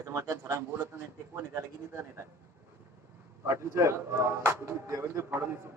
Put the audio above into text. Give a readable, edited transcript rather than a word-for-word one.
त्याच्यामुळे त्यांच्यावर आम्ही बोलत नाही, ते कोणी त्याला गिनीत नाही. पाटील साहेब, तुम्ही देवेंद्र फडणवीस.